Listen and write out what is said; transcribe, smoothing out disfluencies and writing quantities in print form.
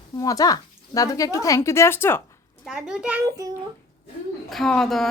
মজা। দাদুকে একটু thank you দিয়ে আসছো? দাদু thank you. খাওয়া দাওয়া।